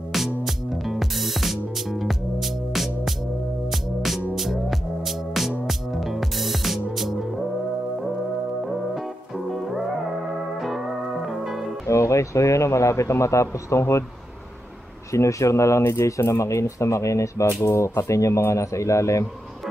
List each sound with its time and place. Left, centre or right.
0.1 s music: centre
4.4 s music: centre
9.5 s music: centre
11.2 s music: centre
11.9 s speech: left
15.1 s a man's voice: left